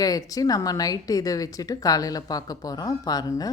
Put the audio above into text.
ஆயிடுச்சு. நம்ம நைட்டு இதை வச்சுட்டு காலையில் பார்க்க போகிறோம். பாருங்கள்.